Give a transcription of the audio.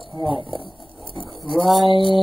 All right. Ryan.